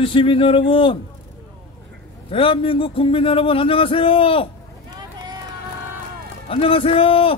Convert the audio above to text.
시민 여러분, 대한민국 국민 여러분, 안녕하세요. 안녕하세요.